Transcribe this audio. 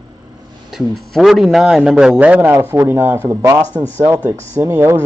To 49, number 11 out of 49 for the Boston Celtics, Semi.